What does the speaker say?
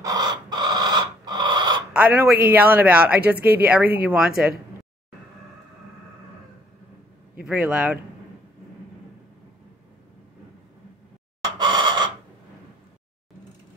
I don't know what you're yelling about. I just gave you everything you wanted. You're very loud.